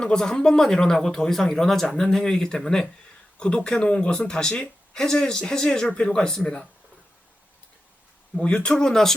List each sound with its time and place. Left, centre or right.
0.0 s speech: centre
3.3 s speech: centre
8.4 s speech: left